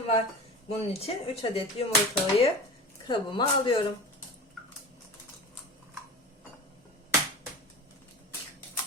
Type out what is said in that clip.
Var. Bunun için 3 adet yumurtayı kabıma alıyorum.